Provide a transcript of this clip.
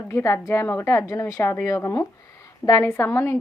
భగవద్గీత అధ్యాయం 1 అర్జున విషాద యోగము. దానికి సంబంధించి.